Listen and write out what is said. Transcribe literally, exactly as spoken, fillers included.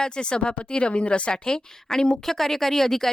चे सभापती रवींद्र साठे आणि मुख्य कार्यकारी अधिकारी.